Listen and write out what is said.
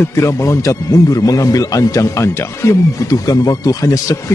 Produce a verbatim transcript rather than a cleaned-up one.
Segera meloncat mundur mengambil ancang-ancang. Dia membutuhkan waktu hanya sekejap.